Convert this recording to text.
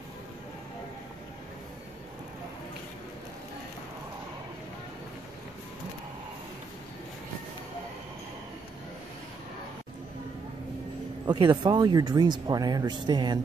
Okay, the follow your dreams part I understand,